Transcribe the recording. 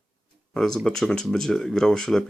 Ale zobaczymy, czy będzie grało się lepiej.